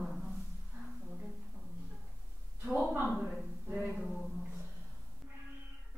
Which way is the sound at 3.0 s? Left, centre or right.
Centre.